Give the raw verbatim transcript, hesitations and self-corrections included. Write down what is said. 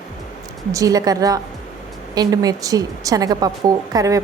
జీలకర్ర, ఎండుమిర్చి, శనగపప్పు, కరివేపాకు.